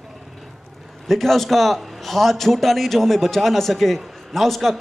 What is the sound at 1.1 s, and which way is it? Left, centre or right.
A man's voice, centre.